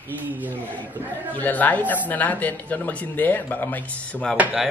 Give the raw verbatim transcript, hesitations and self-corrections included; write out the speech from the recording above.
I, ano, ikot. Ila-line up na natin. Ikaw na magsindi. Baka may sumabog tayo.